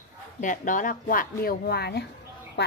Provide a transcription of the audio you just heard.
Đó là quạt điều hòa nhé. Quạt.